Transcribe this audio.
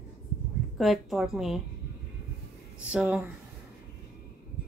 Good for me. So.